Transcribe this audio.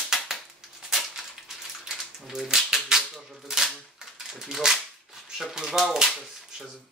No bo jednak chodzi o to, żeby to piwo przepływało przez